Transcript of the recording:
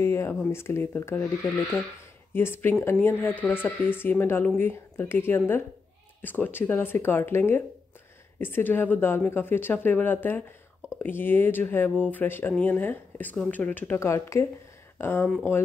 अब हम इसके लिए तड़का रेडी कर लेते हैं। ये स्प्रिंग अनियन है, थोड़ा सा पीस ये मैं डालूँगी तड़के के अंदर। इसको अच्छी तरह से काट लेंगे, इससे जो है वो दाल में काफ़ी अच्छा फ्लेवर आता है। ये जो है वो फ्रेश अनियन है, इसको हम छोटा छोटा काट के ऑयल।